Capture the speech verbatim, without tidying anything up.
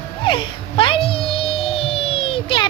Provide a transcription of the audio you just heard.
Buddy! Clap.